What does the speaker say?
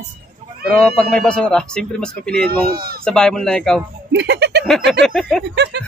Pero pag may basura, siyempre mas pipiliin mong sa bahay mo na ikaw.